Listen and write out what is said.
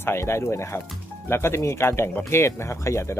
ส่ได้ด้วยนะครับ แล้วก็จะมีการแบ่งประเภทนะครับ ขยะแต่ละ